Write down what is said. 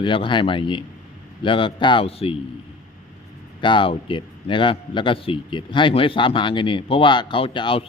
แล้วก็ให้มาอย่างนี้ แล้วก็94 97นะครับ แล้วก็47ให้หวยสามหางกันนี่เพราะว่าเขาจะเอา